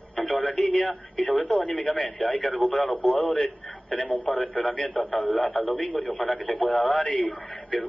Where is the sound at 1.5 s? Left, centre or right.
Left.